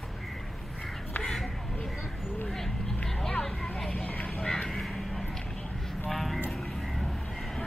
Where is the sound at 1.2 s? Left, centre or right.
Centre.